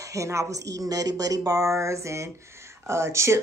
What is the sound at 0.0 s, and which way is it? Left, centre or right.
Speech, right.